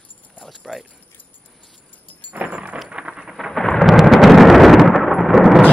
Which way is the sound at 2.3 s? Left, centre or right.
Right.